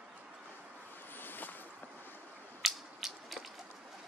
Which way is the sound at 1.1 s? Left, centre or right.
Left.